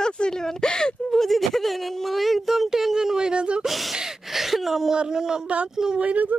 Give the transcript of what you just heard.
कसैले भने बुझिदिँदैनन्। मलाई एकदम टेन्सन भइरहेछ, नमर्नु न बाँच्नु भइरहेछ।